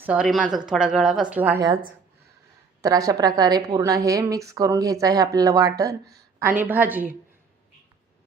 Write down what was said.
Sorry, माझा थोडा गळा बसला आहे आज. तर अशा प्रकारे पूर्ण हे मिक्स करून घ्यायचं आहे आपल्याला वाटण आणि भाजी.